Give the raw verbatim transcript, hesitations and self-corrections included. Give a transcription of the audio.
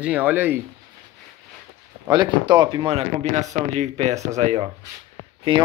Olha aí. Olha que top, mano, a combinação de peças aí, ó. Quem